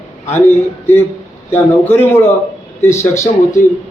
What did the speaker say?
आणि ते त्या नोकरीमुळं ते सक्षम होतील.